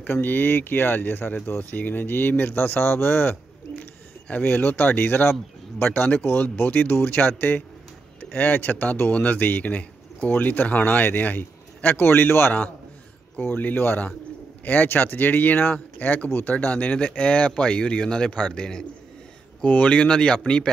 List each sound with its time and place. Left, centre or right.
0.1 s a man's voice: left
4.3 s a man's voice: left
13.6 s a man's voice: left; by 18.9 s centre
19.6 s speech: left